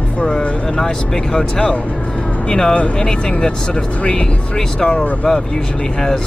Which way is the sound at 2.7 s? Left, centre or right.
Left.